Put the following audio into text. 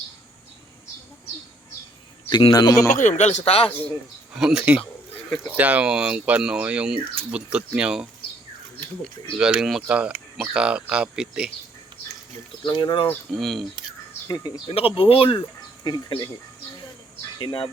Tingnan mo, no. Magapak yun, galing sa taas. Hindi. Siya mo ang kwan, no, yung buntot niya, oh. Galing makakapit eh. Buntot lang yun ano. Ay, nakabuhol. Galing. Hinab.